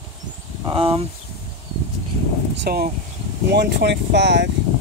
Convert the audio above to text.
So 125.